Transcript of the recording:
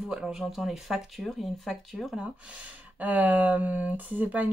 Alors j'entends les factures, il y a une facture là. Si c'est pas une